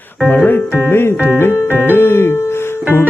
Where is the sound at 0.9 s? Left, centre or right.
Left.